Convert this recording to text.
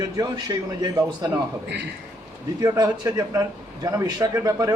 সেই অনুযায়ী ব্যবস্থা নেওয়া হবে। দ্বিতীয়টা হচ্ছে যে আপনার জনাব ইশরাকের ব্যাপারে।